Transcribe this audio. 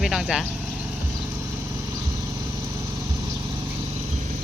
พี่น้องจ๋า